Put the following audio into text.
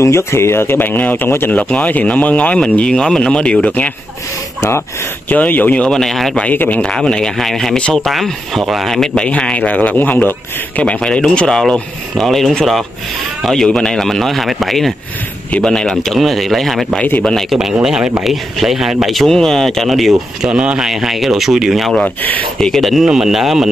Vuông dứt thì cái bạn trong quá trình lợp ngói thì nó mới ngói mình di ngói mình nó mới đều được nha. Đó, chứ ví dụ như ở bên này 2m7 các bạn thả bên này là 2m68 hoặc là 2m72 là cũng không được. Các bạn phải lấy đúng số đo luôn. Đó, lấy đúng số đo. Đó, ví dụ bên này là mình nói 2m7 nè, thì bên này làm chuẩn thì lấy 2m7, thì bên này các bạn cũng lấy 2m7, lấy 2m7 xuống cho nó đều, cho nó hai cái độ xuôi đều nhau rồi. Thì cái đỉnh mình.